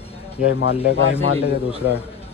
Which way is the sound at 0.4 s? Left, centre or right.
Left.